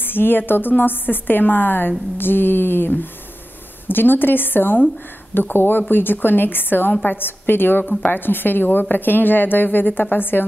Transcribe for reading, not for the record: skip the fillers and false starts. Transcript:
Todo o nosso sistema de nutrição do corpo e de conexão, parte superior com parte inferior. Para quem já é do Ayurveda e está passeando.